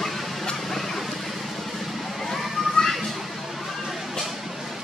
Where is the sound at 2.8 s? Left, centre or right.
Left.